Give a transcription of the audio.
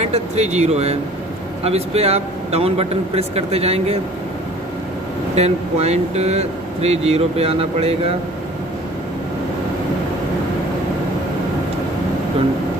30 है। अब इस पर आप down button press करते जाएंगे, 10.30 पे आना पड़ेगा।